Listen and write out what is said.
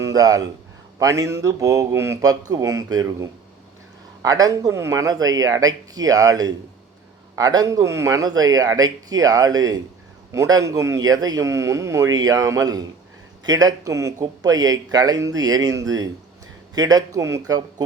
இருந்தால் பணிந்து போகும் பக்குவம் பெருகும். அடங்கும் மனதை அடக்கி ஆளு, அடங்கும் மனதை அடக்கி ஆளு, முடங்கும் எதையும் முன்மொழியாமல் கிடக்கும் குப்பையை களைந்து எறிந்து, கிடக்கும்.